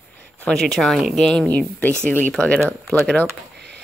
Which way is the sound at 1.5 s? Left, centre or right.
Left.